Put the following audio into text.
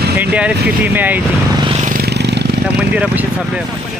NDRF की team आई थी, त्या मंदिरापाशी चाललो आहे आपण.